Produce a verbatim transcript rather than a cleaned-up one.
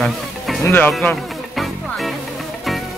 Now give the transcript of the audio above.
근데 약간.